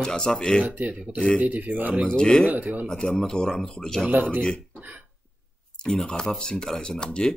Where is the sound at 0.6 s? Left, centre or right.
Right.